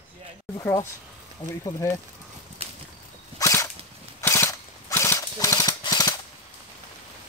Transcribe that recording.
Move across. I've got you covered here.